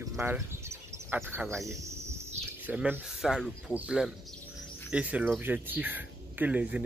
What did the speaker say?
Mal à travailler. C'est même ça le problème. Et c'est l'objectif que les